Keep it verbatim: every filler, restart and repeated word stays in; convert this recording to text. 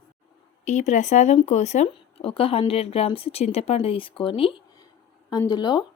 ఈ ప్రసాదం కోసం ఒక హండ్రెడ్ గ్రామ్స్ చింతపండు తీసుకొని అందులో.